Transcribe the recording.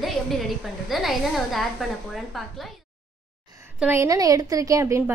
எப்படி ரெடி பண்ணுறது, நான் என்னென்ன வந்து ஆட் பண்ண போகிறேன்னு பார்க்கலாம். ஸோ நான் என்னென்ன எடுத்திருக்கேன் அப்படின்னு.